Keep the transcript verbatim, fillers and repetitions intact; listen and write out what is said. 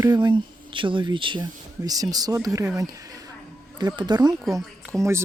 Гривень, чоловічі вісімсот гривень. Для подарунку комусь.